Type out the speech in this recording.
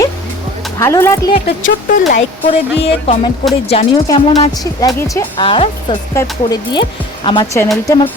ভালো লাগলে একটা ছোট্ট লাইক করে দিয়ে কমেন্ট করে জানিও কেমন আছে লাগেছে, আর সাবস্ক্রাইব করে দিয়ে আমার চ্যানেলটা আমার।